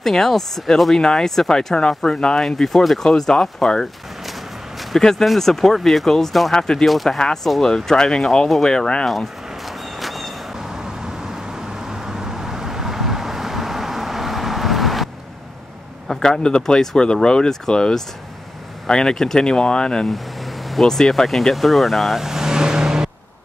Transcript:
Nothing else, it'll be nice if I turn off Route 9 before the closed off part, because then the support vehicles don't have to deal with the hassle of driving all the way around. I've gotten to the place where the road is closed. I'm going to continue on and we'll see if I can get through or not.